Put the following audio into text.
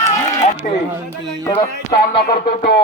त्याचा सामना करतोय तो.